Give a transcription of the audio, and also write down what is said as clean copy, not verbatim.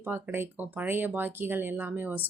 கிடைக்கும். பழைய பாக்கிகள் எல்லாமே வசூல்.